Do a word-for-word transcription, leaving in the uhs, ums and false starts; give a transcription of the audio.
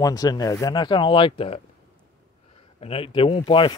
Ones in there. They're not gonna like that. And they, they won't buy